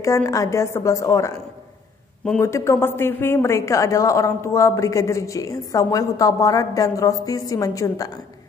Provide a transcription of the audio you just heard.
Ada 11 orang. Mengutip Kompas TV, mereka adalah orang tua Brigadir J, Samuel Hutabarat dan Rosti Simanjuntak.